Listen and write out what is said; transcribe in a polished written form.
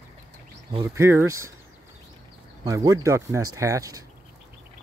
Well, it appears my wood duck nest hatched.